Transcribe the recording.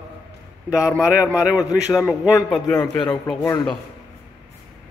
د ارمارۍ ورته نشته، دا مې غونډ په دویمه پیره وکړه، غونډه.